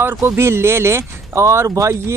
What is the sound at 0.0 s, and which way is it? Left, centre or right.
Speech, right.